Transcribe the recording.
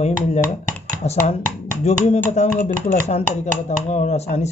वहीं मिल जाएगा। आसान जो भी मैं बताऊंगा बिल्कुल आसान तरीका बताऊंगा और आसानी से।